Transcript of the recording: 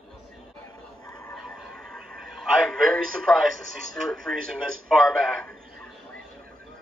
I'm very surprised to see Stewart Friesen this far back.